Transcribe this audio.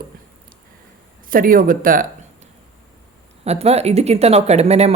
ಸರಿ ಹೋಗುತ್ತಾ ಅಥವಾ ಇದಕ್ಕಿಂತ ನಾವು ಕಡಿಮೆನೇ.